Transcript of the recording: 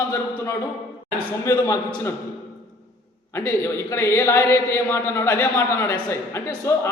జరుపుతున్నాడు, ఆయన సొమ్మేదో మాకు ఇచ్చినట్టు. అంటే ఇక్కడ ఏ లాయర్ అయితే ఏ మాట అన్నాడో అదే మాట అన్నాడు ఎస్ఐ. అంటే సో.